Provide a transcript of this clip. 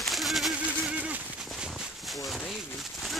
Or maybe.